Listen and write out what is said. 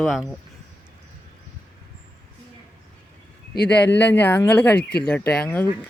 വാങ്ങും. ഇതെല്ലാം ഞങ്ങൾ കഴിക്കില്ല കേട്ടോ. ഞങ്ങൾ.